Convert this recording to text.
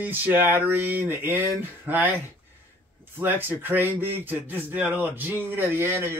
Shattering the end, right? Flex your crane beak to just do a little jing at the end of your.